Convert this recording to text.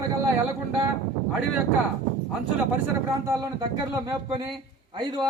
కల్లా ఎల్లకుండా అడవి యొక్క అంచుల పరిసర ప్రాంతాల్లోని దగ్గరలో మేపుకొని 5,